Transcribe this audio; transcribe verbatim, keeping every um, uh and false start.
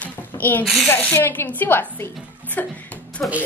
And you got shaving cream too, I see. Totally.